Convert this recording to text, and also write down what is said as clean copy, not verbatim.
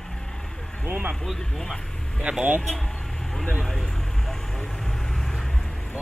Goma, bolo de goma. É bom. Bom demais.